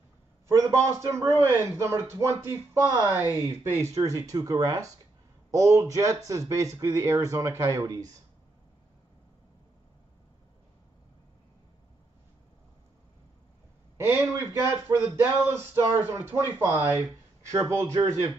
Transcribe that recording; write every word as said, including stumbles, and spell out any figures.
For the Boston Bruins, number twenty-five, base jersey, Tuukka Rask. Old Jets is basically the Arizona Coyotes. And we've got for the Dallas Stars, number twenty-five, triple jersey of